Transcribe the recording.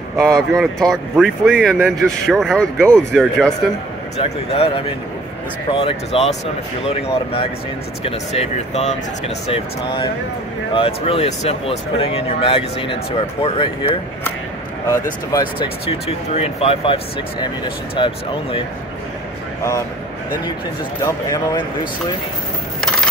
If you want to talk briefly and then just show it how it goes there, Justin. Exactly that. I mean, this product is awesome. If you're loading a lot of magazines, it's going to save your thumbs, it's going to save time. It's really as simple as putting in your magazine into our port right here. This device takes 223 and 5.56 ammunition types only. Then you can just dump ammo in loosely.